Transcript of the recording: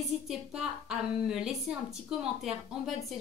N'hésitez pas à me laisser un petit commentaire en bas de cette